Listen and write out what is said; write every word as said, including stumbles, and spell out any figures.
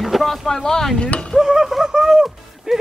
You crossed my line, dude.